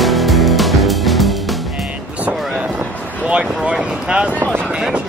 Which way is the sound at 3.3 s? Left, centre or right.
Right.